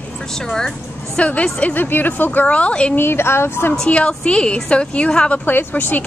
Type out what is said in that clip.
For sure. So this is a beautiful girl in need of some TLC. So if you have a place where she